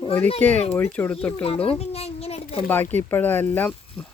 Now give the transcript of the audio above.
ഒരിക്കൽ ഒഴിച്ചു കൊടുത്തിട്ടുള്ളൂ. അപ്പം ബാക്കി ഇപ്പോഴെല്ലാം.